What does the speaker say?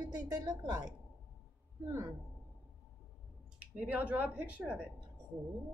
You think they look like? Maybe I'll draw a picture of it.